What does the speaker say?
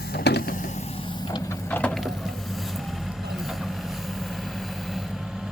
(no speech)